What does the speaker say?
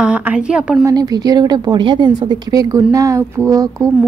ଆଜି ଆପଣମାନେ ଭିଡ଼ିଓରେ ଗୋଟେ ବଢ଼ିଆ ଜିନିଷ ଦେଖିବେ। ଗୁନା ଆଉ ପୁଅକୁ ମୁଁ।